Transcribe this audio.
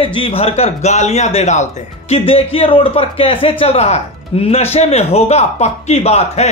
जी भरकर गालियां दे डालते हैं कि देखिए रोड पर कैसे चल रहा है, नशे में होगा पक्की बात है।